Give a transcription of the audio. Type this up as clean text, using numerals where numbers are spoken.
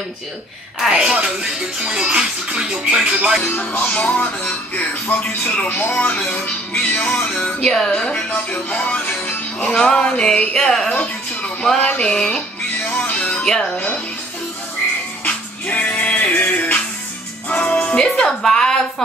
With you. Alright. Trying to lick between your creases, clean your plates like I'm on it. Yeah, fuck you till the morning. We on it. Yeah. Up your morning. We on it. Yeah. Fuck you till the morning. We on it. Yeah. Yeah. This a vibe song.